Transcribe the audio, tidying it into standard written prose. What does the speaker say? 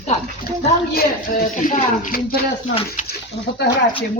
Так, там є така інтересна фотографія.